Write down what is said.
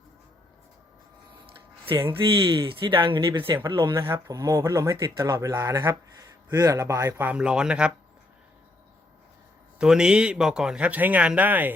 เสียงที่ดังอยู่นี่เป็นเสียงพัดลมนะครับ ผมโมพัดลมให้ติดตลอดเวลานะครับ เพื่อระบายความร้อนนะครับ ตัวนี้บอกก่อนครับใช้งานได้